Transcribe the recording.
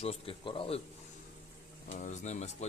Жорстких коралів. З ними складніше.